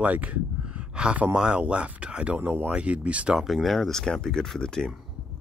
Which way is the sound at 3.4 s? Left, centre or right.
Centre.